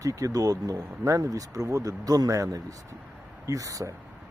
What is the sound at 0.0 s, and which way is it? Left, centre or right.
Speech, right.